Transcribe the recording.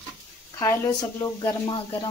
खाए लो सब लोग गर्मा गर्म।